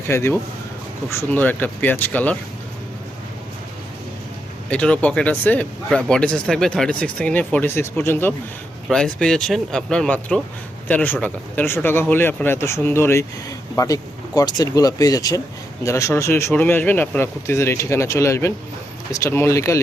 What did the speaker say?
দেখাই দিব। খুব সুন্দর একটা পেঁয়াজ কালার, এটারও পকেট আছে। বডি সাইজ থাকবে 36 থেকে নিয়ে 46 পর্যন্ত। প্রাইস পেয়ে যাচ্ছেন আপনার মাত্র 1300 টাকা। 1300 টাকা হলে আপনারা এত সুন্দর এই বাটিক কট সেটগুলো পেয়ে যাচ্ছেন। যারা সরাসরি শোরুমে আসবেন, আপনারা কুর্তিজের এই ঠিকানা চলে আসবেন, ইস্টার্ন মল্লিকা।